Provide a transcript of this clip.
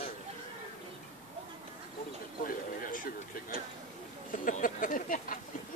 We got a sugar kick there.